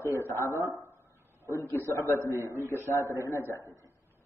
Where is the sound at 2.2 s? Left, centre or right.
Right.